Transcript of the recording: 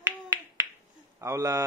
Aola.